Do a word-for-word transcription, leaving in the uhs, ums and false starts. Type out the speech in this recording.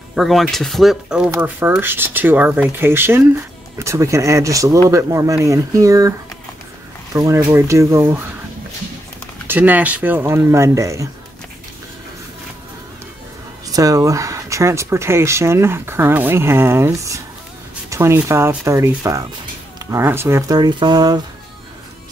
We're going to flip over first to our vacation so we can add just a little bit more money in here for whenever we do go to Nashville on Monday. So transportation currently has twenty-five thirty-five. All right, so we have thirty-five.